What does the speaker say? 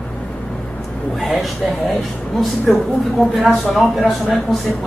O resto é resto. Não se preocupe com o operacional, o operacional é consequência.